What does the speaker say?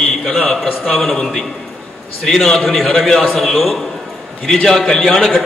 ఈ కళ ప్రస్తావన ఉంది. శ్రీనాథుని హరవిలాసంలో గిరిజా కళ్యాణ.